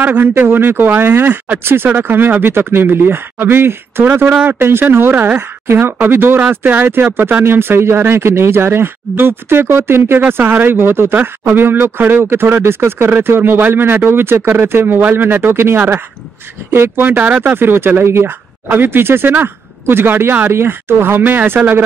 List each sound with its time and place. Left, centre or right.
0.0 s speech: right
1.1 s speech: right
1.6 s speech: right
17.4 s speech: right